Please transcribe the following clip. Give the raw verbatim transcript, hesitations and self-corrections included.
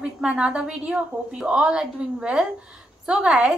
With my another video. Hope you all are doing well. So guys,